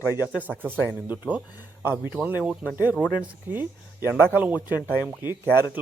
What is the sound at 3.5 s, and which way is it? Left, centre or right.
Speech, right.